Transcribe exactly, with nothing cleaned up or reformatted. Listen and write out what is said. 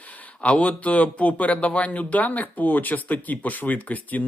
А от е, по передаванню даних по частоті, по швидкості.